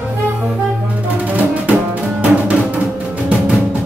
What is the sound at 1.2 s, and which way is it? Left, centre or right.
Music, right.